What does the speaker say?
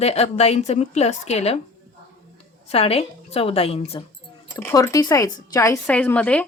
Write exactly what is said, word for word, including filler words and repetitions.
अर्धा इंच मी प्लस केलं, साडे चौदा इंच. तर फोर्टी साईज, चाळीस साईजमध्ये.